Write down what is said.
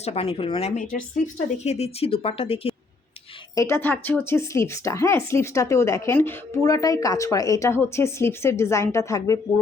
বানিয়ে ফেলবেন। আমি এটার স্লিভসটা দেখিয়ে দিচ্ছি, দুপাট্টা দেখিয়ে। এটা থাকছে হচ্ছে স্লিভসটা। হ্যাঁ, স্লিভসটাতেও দেখেন পুরাটাই কাজ করা। এটা হচ্ছে স্লিভসের ডিজাইনটা থাকবে পুরো।